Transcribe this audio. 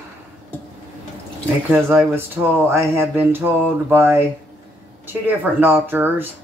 Because I have been told by two different doctors.